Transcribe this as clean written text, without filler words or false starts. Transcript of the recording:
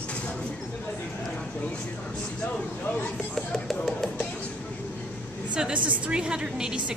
So this is 386.